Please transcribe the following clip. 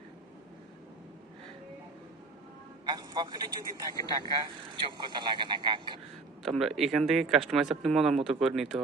পকেটে যদি থাকে টাকা, যোগ্যতা লাগে না কাকা। তো আমরা এখান থেকে কাস্টমাইজ আপনি মনের মতো করে নিতে।